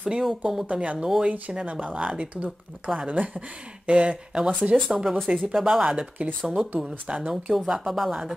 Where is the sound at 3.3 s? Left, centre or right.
Right.